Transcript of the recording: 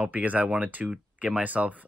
Because I wanted to give myself